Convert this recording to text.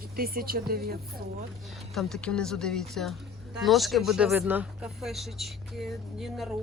1900. Там такі внизу, дивіться. Ножки буде видно. Кафешечки, день.